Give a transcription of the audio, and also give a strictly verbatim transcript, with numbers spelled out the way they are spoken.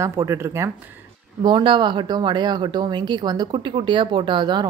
தான் போட்டுட்ருக்கேன். போண்டாவாகட்டும் வடையாகட்டும் வெங்கிக்கு வந்து குட்டி குட்டியாக போட்டால் தான்.